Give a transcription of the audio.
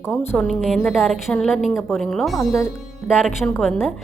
So நீங்கள் எந்த டைரெக்ஷனில் நீங்கள் போகிறீங்களோ அந்த டைரெக்ஷனுக்கு வந்து.